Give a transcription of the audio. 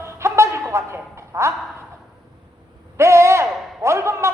한 발일 것 같아. 자, 내 월급만.